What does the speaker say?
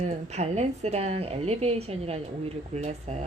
발랜스랑 엘리베이션이라는 오일을 골랐어요.